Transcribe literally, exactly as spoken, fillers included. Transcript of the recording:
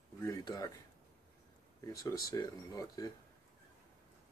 Really dark. You can sort of see it in the light there.